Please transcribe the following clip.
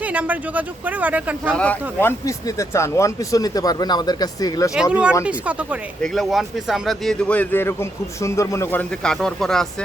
এই নাম্বারে যোগাযোগ করে অর্ডার কনফার্ম করতে হবে। ওয়ান পিস নিতে চান, ওয়ান পিসও নিতে পারবেন আমাদের কাছ থেকে। এগুলো সবই ওয়ান পিস। কত করে? এগুলো ওয়ান পিস আমরা দিয়ে দেবো। এই যে এরকম খুব সুন্দর মনে করেন যে কাটওয়ার করা আছে।